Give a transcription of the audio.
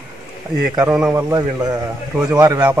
ఈ కరోనా వల్ల వీళ్ళ రోజువారీ వ్యాపారం.